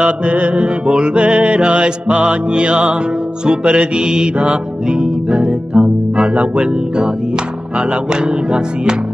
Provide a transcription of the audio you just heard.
Devolver a España su perdida libertad. A la huelga 10, a la huelga 100.